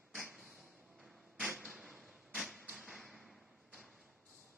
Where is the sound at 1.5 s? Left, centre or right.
Centre.